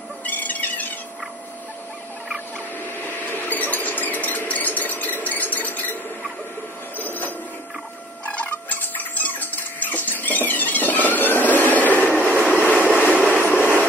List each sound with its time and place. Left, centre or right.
0.2 s a sound: left
3.1 s a sound: left
7.0 s printer: left
8.3 s cat: left
12.1 s train: right
12.6 s vehicle: right
13.0 s train: centre